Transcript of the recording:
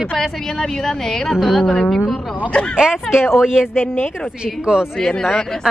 Me parece bien la viuda negra, toda con el pico rojo. Es que hoy es de negro, chicos. Sí, hoy es de negro, sí.